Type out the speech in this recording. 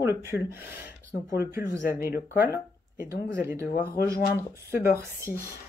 Pour le pull. Donc pour le pull, vous avez le col et donc vous allez devoir rejoindre ce bord-ci.